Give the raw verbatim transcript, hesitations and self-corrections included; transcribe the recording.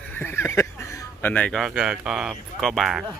Bên này có có có bà.